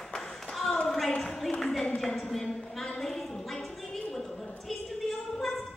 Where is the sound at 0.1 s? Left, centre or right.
Centre.